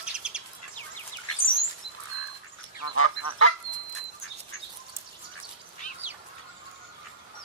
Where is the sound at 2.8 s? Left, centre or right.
Left.